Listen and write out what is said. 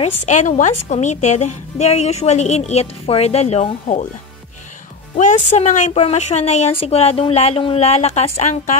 And once committed, they're usually in it for the long haul. Well, sa mga impormasyon na yan, siguradong lalong lalakas ang